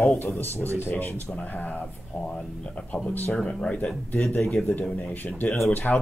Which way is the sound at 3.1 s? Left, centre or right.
Left.